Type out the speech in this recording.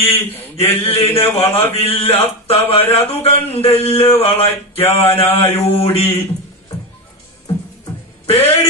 എല്ലിന് വളവില്ലാത്തവരതു കണ്ടെല്ല് വളയ്ക്കാനായോടി. പേടി.